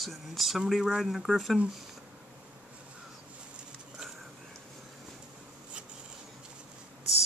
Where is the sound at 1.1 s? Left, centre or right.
Centre.